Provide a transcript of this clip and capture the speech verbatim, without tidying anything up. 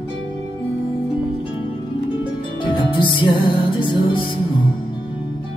De la poussière des ossements.